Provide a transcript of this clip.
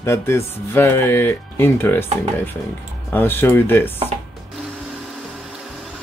That is very interesting, I think. I'll show you this.